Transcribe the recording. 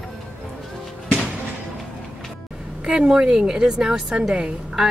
Good morning, it is now Sunday.